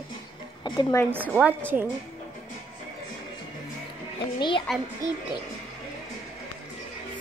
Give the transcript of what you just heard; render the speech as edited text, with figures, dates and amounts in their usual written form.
Ate Marn's watching. And me, I'm eating.